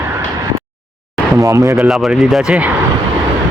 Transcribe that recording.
તો મમ્મીએ ગલ્લા ભરી દીધા છે.